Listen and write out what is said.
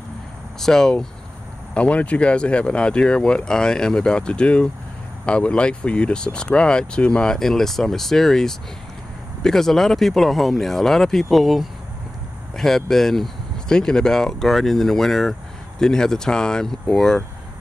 So I wanted you guys to have an idea what I am about to do. I would like for you to subscribe to my Endless Summer series because a lot of people are home now. A lot of people have been thinking about gardening in the winter, didn't have the time, or